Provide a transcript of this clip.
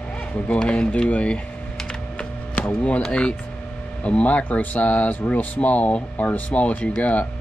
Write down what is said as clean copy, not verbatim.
We'll go ahead and do a 1/8 a micro size, real small, or the smallest you got.